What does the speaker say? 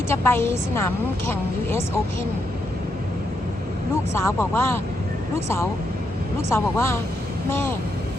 จะไปสนามแข่ง US Open ลูกสาวบอกว่า ลูกสาวบอกว่า แม่